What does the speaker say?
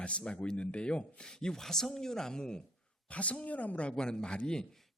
말씀하고 있는데요. 이 화석류나무라고 하는 말이